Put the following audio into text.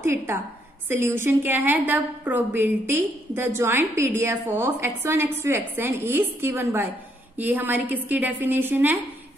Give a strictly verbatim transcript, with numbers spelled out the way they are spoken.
Theta. Solution क्या है? The probability the joint P D F of x one x two x n is given by, ये हमारी किसकी definition है?